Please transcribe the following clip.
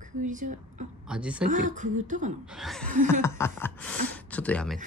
クリじゃ、あ、アジサイって。あ、くぐったかな。ちょっとやめて。